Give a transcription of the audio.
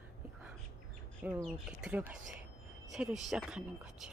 이거 이렇게 들어갔어요. 새로 시작하는 거지.